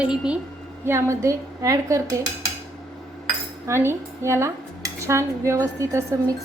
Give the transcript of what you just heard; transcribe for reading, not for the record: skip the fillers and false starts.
ही मी यामध्ये ॲड करते आणि याला छान व्यवस्थित असं मिक्स.